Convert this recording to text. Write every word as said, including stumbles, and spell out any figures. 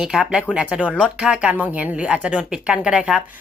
ครับและคุณอาจจะโดนลดค่าการมองเห็น หรืออาจจะโดนปิดกั้นก็ได้ครับ